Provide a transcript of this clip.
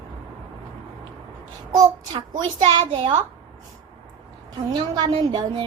꼭 잡고 있어야 돼요. 강영감은 면을